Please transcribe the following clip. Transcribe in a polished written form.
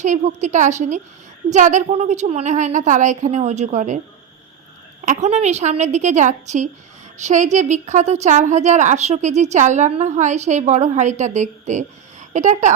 সেই ভক্তিটা আসেনি। যাদের কোনো কিছু মনে হয় না তারা এখানে অজু করে। এখন আমি সামনের দিকে যাচ্ছি, সেই যে বিখ্যাত 4800 কেজি চাল রান্না হয় সেই বড় হাঁড়িটা দেখতে। এটা একটা।